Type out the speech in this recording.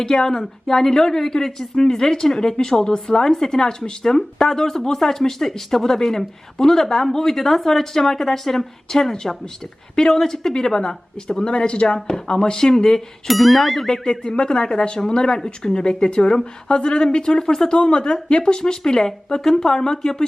EGA'nın yani LOL Bebek üreticisinin bizler için üretmiş olduğu slime setini açmıştım. Daha doğrusu Buse açmıştı. İşte bu da benim. Bunu da ben bu videodan sonra açacağım arkadaşlarım. Challenge yapmıştık. Biri ona çıktı, biri bana. İşte bunu da ben açacağım. Ama şimdi şu günlerdir beklettiğim, bakın arkadaşlarım, bunları ben 3 gündür bekletiyorum. Hazırladım, bir türlü fırsat olmadı. Yapışmış bile. Bakın parmak yapış.